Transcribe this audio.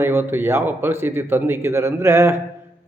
ಇವತ್ತು ಯಾವ ಪರಿಸ್ಥಿತಿ ತಂದಿಕ್ಕಿದ್ದಾರೆ ಅಂದರೆ.